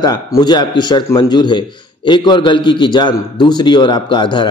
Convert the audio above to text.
मुझे आपकी शर्त मंजूर है। एक और गलकी की जान, दूसरी ओर आपका आधा।